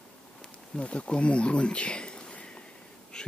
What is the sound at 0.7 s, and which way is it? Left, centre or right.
Speech, left.